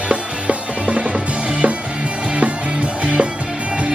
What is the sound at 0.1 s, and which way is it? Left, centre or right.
Music, right.